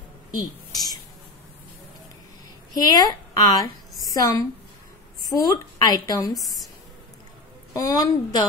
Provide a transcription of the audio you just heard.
Eat. Here are some food items on the